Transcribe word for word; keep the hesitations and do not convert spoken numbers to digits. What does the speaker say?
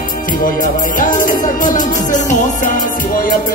Si voy a bailar, saco a la más hermosa. Si voy a